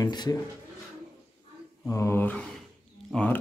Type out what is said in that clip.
से और।